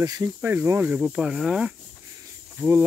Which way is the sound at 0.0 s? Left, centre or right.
Right.